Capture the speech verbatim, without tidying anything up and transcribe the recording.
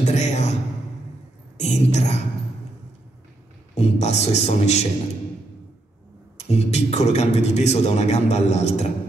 Andrea, entra. Un passo e sono in scena. Un piccolo cambio di peso da una gamba all'altra.